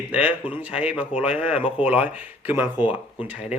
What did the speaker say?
นะ คุณต้องใช้ macro 105 macro 100คือ macro อ่ะคุณใช้ได้